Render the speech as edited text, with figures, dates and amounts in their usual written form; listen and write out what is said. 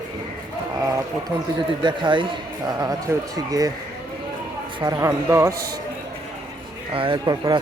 প্রথমটি যদি দেখাই, আছে হচ্ছে গিয়ে ফারহান 10, এরপর পর।